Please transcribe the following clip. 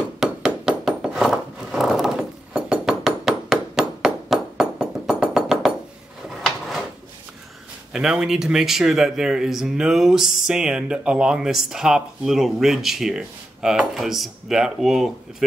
And now we need to make sure that there is no sand along this top little ridge here, because that will, if